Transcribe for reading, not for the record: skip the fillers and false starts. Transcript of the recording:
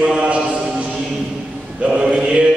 Наши святии, да помянет.